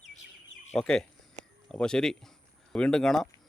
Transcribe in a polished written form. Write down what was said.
Okay, അപ്പോൾ ശരി, വീണ്ടും കാണാം.